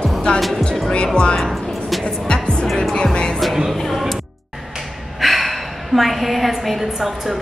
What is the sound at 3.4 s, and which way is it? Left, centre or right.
Music, centre.